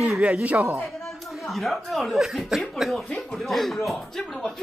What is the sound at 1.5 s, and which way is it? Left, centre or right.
Speech, centre.